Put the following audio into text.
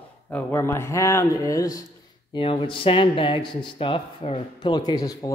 where my hand is, you know, with sandbags and stuff, or pillowcases full